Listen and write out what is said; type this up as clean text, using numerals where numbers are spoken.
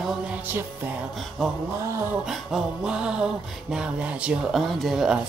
That you fell, oh whoa, now that you're under a